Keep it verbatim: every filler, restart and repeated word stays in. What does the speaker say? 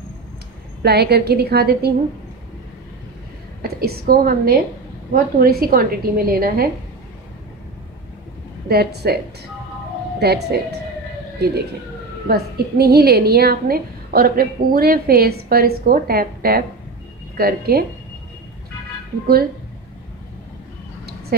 Apply करके दिखा देती हूँ। अच्छा, इसको हमने बहुत थोड़ी सी क्वांटिटी में लेना है। That's it, that's it. ये देखें, बस इतनी ही लेनी है आपने और अपने पूरे फेस पर इसको टैप टैप करके बिल्कुल।